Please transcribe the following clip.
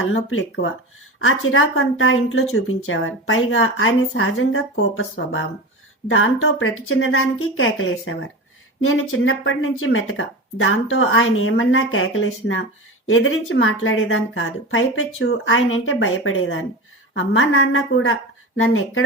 తలనొప్పులు ఎక్కువ. ఆ చిరాకు అంతా ఇంట్లో చూపించేవారు. పైగా ఆయన సహజంగా కోప స్వభావం. దాంతో ప్రతి చిన్నదానికి కేకలేసేవారు. నేను చిన్నప్పటి నుంచి మెతక. దాంతో ఆయన ఏమన్నా కేకలేసినా ఎదిరించి మాట్లాడేదాన్ని కాదు. పైపెచ్చు ఆయనంటే భయపడేదాన్ని. అమ్మా నాన్న కూడా నన్ను ఎక్కడ